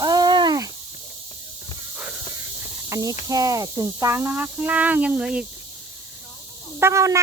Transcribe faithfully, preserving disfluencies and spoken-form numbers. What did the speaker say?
เอ้ย อันนี้แค่กึ่งกลางนะคะ ข้างล่างยังเหลืออีก ต้องเอาน้ำ